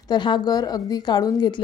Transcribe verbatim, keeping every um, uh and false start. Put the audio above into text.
तर हा गर अगदी काढून घेतला.